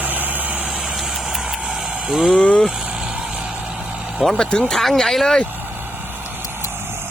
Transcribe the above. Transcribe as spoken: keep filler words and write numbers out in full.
เออ หอนไปถึงทางใหญ่เลย